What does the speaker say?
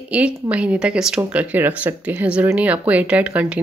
एक महीने तक स्टोर करके रख सकते हैं। ज़रूरी नहीं आपको एयरटाइट कंटेनर।